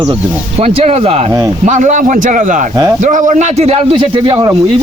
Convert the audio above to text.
হাজার দিব। 50,000? হ্যাঁ। মানলাম 50,000। হ্যাঁ। দরকার পড়ে নাতি আর 200 বিয়া করামু। এই।